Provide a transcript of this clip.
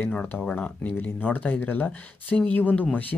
ನೋಡ್ತಾ ಹೋಗೋಣ. ನೀವಿಲ್ಲಿ ನೋಡ್ತಾ ಇದ್ರಲ್ಲ, ಸೇಮ್ ಈ ಒಂದು ಮಷೀನ್.